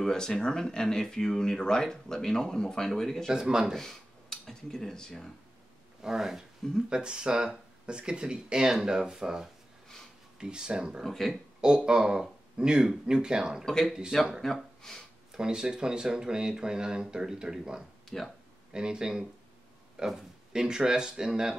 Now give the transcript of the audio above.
St. Herman, and if you need a ride, let me know, and we'll find a way to get you there. That's Monday. I think it is, yeah. All right. Mm-hmm. Let's get to the end of December. Okay. Oh, new calendar. Okay. December. Yep. 26, 27, 28, 29, 30, 31. Yeah. Anything of interest in that